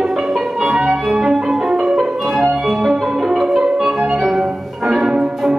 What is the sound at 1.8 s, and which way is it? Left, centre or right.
Music, centre.